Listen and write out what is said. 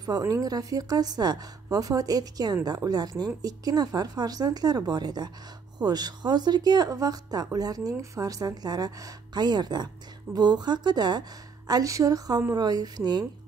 Va uning rafiqasi vafot etganda ularning 2 nafar farzandlari bor edi. Xo'sh, hozirgi vaqtda ularning farzandlari qayerda? Bu haqida Alisher Hamroyevning.